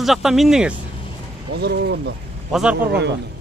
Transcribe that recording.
Жактан миндиңиз? Базар Коргондо. Базар Коргондо.